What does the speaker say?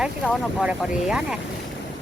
날씨가 오늘 꼬리꼬리하네.